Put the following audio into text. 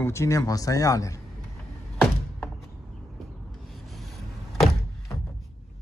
我今天跑三亚来了。